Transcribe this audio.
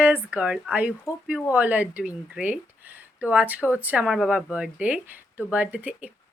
Girl. I hope you all are doing great. তো আজকে হচ্ছে আমার বাবার বার্থডে। তো বার্থডেতে।